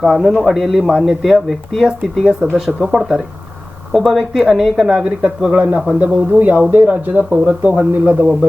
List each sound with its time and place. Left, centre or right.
0.0 s speech: centre
2.2 s a man's voice: centre
2.6 s a man's voice: centre; by 8.3 s right